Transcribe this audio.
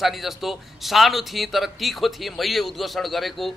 जस्तो सानो थिएँ तर तिखो थिएँ मैले उद्घोषण गरेको।